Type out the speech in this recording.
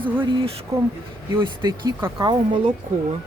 З горішком. І ось такі какао-молоко.